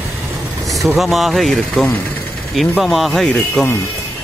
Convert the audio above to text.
சுகமாக இருக்கும், இன்பமாக இருக்கும்.